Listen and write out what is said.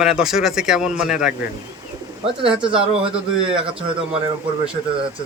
মানে দর্শকের কাছে কেমন মানে রাখবেন? হয়তো দেখা যাচ্ছে যে আরো হয়তো দুই এক হয়তো মানে এরকম পরিবেশ হয়তো দেখা যাচ্ছে।